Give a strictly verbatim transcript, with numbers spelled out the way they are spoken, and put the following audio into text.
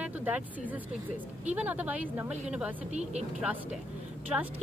है तो that ceases to exist. Even otherwise Namal University एक ट्रस्ट है, ट्रस्ट।